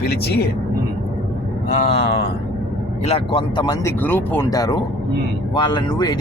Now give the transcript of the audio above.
పిలిచి ఇలా కొంతమంది గ్రూప్ ఉంటారు, వాళ్ళ నువ్వు.